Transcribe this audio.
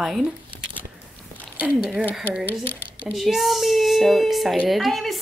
Mine. And they're hers. And she's so excited. I am